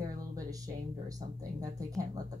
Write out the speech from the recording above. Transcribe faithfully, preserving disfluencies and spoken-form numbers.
They're a little bit ashamed or something that they can't let the